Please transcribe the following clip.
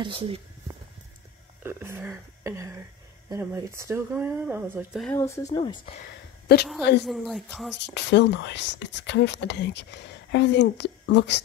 To sleep for an hour. And I'm like, it's still going on? I was like, the hell is this noise? The toilet is in like constant fill noise. It's coming from the tank. Everything looks